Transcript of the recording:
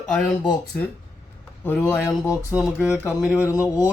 Iron box, ഒരു iron box നമുക്ക് company വരുന്ന.